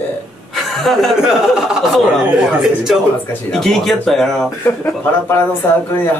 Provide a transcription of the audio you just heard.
あ、そうなん。めっちゃ恥ずかしいな。イケイケやったんやな。パラパラのサークルに。